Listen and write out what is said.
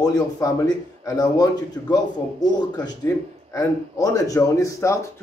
All your family, and I want you to go from Ur Kashdim and on a journey start